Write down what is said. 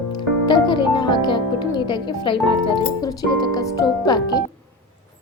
ತರಕಾರಿನ ಹಾಕ್ಬಿಟ್ಟು ನೀಟಾಗಿ ಫ್ರೈ ಮಾಡ್ತಾಯಿರಿ. ರುಚಿಗೆ ತಕ್ಕಷ್ಟು ಉಪ್ಪು ಹಾಕಿ.